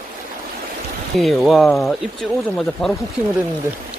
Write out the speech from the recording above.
와, 입질 오자마자 바로 후킹을 했는데.